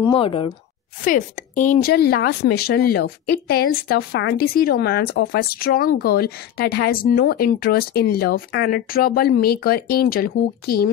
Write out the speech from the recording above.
Murdered. Fifth, Angel Last Mission Love. It tells the fantasy romance of a strong girl that has no interest in love and a troublemaker angel who came.